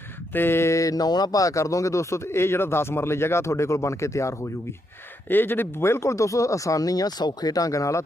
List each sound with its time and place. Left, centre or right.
0.3 s speech: left
5.3 s speech: left